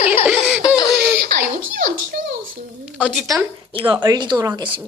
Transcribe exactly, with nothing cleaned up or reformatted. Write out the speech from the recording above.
아, 여기만 튀어나왔어요. 어쨌든 이거 얼리도록 하겠습니다.